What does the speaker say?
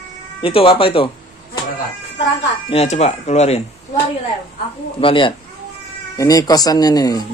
Itu apa itu? Perangkat. Ya, coba keluarin. Keluarin, Leo. Aku coba lihat. Ini kosannya nih.